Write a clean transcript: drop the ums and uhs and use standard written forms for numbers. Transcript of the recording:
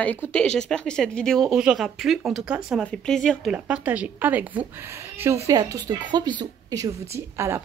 Écoutez, j'espère que cette vidéo vous aura plu. En tout cas, ça m'a fait plaisir de la partager avec vous. Je vous fais à tous de gros bisous et je vous dis à la